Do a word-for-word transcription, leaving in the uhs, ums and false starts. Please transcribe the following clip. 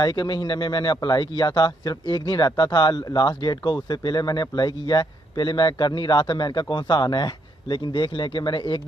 जुलाई के महीने में मैंने अप्लाई किया था, सिर्फ एक दिन रहता था लास्ट डेट को, उससे पहले मैंने अप्लाई किया है। पहले मैं कर नहीं रहा था, मैंने कहा कौन सा आना है, लेकिन देख लें कि मैंने एक।